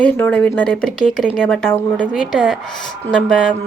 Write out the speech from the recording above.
என்னோடய வீடு நிறைய பேர் கேட்குறீங்க. பட் அவங்களோட வீட்டை நம்ம.